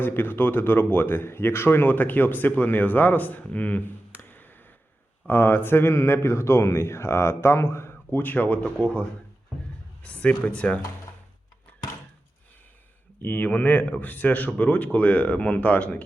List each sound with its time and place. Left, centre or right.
0.0 s speech: left
5.3 s speech: left
8.2 s speech: left
13.2 s speech: left